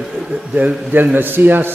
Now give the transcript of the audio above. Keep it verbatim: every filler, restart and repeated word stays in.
Del, del Mesías.